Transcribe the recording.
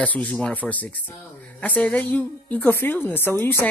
That's what she wanted for 16. I said that you confusing. So you saying